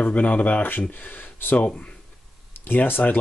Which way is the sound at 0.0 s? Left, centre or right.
Left.